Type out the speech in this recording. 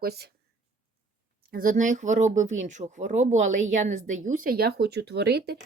З одної хвороби в іншу хворобу, але я не здаюся, я хочу творити.